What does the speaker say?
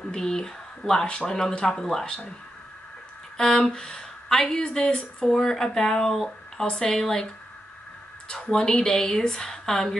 The lash line, on the top of the lash line. I use this for about, I'll say like 20 days. You're